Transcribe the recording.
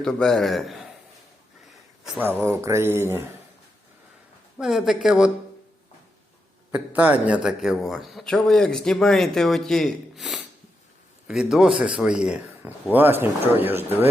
Ютубери. Слава Україні! У мене таке от питання таке от. Чого ви як знімаєте оті відоси свої? Класні, що я ж дивився.